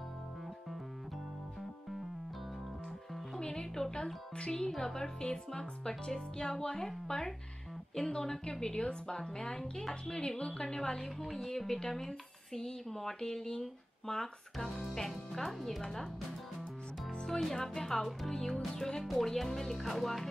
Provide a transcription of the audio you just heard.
मैंने total 3 rubber face mask purchase किया हुआ है, पर इन दोनों के वीडियोस बाद में आएंगे। आज मैं रिव्यू करने वाली हूँ ये vitamin C modelling mask का पैक का, ये वाला। सो यहाँ पे how to use जो है कोरियन में लिखा हुआ है।